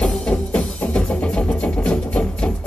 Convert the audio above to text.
(no speech)